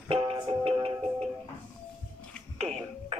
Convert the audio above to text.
Game.